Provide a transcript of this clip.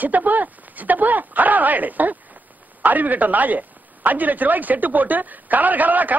சித்தப்பு சித்தப்பு. அறிவு கிட்ட நாயே, 5 லட்சம் ரூபாய்க்கு செட்டு போட்டு கலர் கலரா.